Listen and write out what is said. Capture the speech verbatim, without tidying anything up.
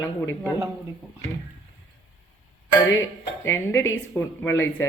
കൂടിപ്പോവും. വെള്ളം കൂടിപ്പോവും. ഒരു രണ്ട് ടീസ്പൂൺ വെള്ളം ഒഴിച്ചാൽ.